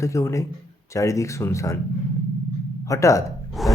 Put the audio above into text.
কেউ নেই, চারিদিক শুনশান। হঠাৎ তার